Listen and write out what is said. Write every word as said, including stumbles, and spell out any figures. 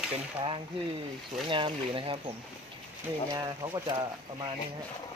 เป็นช้างที่สวยงามอยู่นะครับผม นี่งาเขาก็จะประมาณนี้นะฮะ